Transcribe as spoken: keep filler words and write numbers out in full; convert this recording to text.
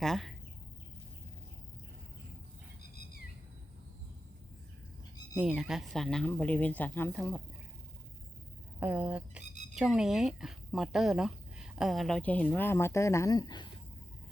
คะ นี่นะคะสระน้ำบริเวณสระน้ำทั้งหมด เอ่อ ช่วงนี้มอเตอร์เนาะเอ่อเราจะเห็นว่ามอเตอร์นั้น